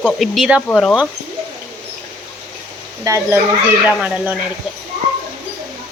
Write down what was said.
இப்படி தான் போகிறோம். இந்த அதில் வந்து ஜீப்ரா மாடலில் ஒன்று இருக்குது.